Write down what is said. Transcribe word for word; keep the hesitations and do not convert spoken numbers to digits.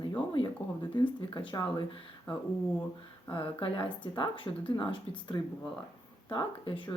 Знайомий, якого в дитинстві качали е, у е, колясці так, що дитина аж підстрибувала. Так, що